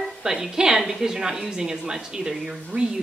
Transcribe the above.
But you can, because you're not using as much either. You're reusing.